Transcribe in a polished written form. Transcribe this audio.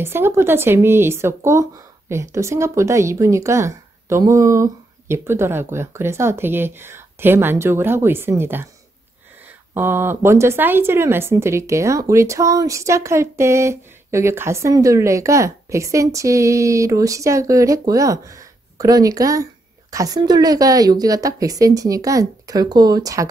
생각보다 재미있었고, 또 생각보다 입으니까 너무 예쁘더라고요. 그래서 되게 대만족을 하고 있습니다. 먼저 사이즈를 말씀드릴게요. 우리 처음 시작할 때 여기 가슴 둘레가 100cm로 시작을 했고요. 그러니까 가슴 둘레가 여기가 딱 100cm니까 결코 작은